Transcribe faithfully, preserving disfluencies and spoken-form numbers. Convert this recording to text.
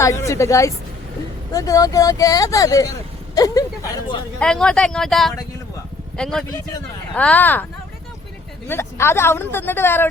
അടിച്ചിട്ട് ഗൈസ്, നോക്ക് നോക്ക് നോക്ക്, ഏതാ അത്? എങ്ങോട്ടാ എങ്ങോട്ടാ എങ്ങോട്ട്? ആ, എന്നിട്ട് അത് അവിടുന്ന് തിന്നിട്ട് വേറെ.